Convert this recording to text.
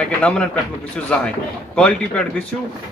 کہِ نمبرن پٮ۪ٹھ مہٕ گٔژھِو زٕہٕنۍ، کالٹی پٮ۪ٹھ گٔژھِو۔